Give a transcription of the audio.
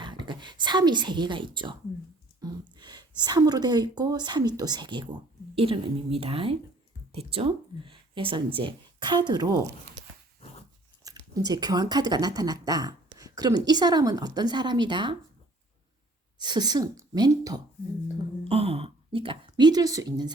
그러니까 3이 3개가 있죠. 3으로 되어 있고 3이 또 3개고 이런 의미입니다. 됐죠? 그래서 이제 카드로 이제 교환 카드가 나타났다. 그러면 이 사람은 어떤 사람이다? 스승, 멘토. 그러니까 믿을 수 있는.